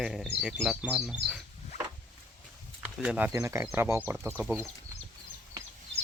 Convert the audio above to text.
एक लात मार ना, तुझ्या लातेनं काय प्रभाव पडतो का बघू.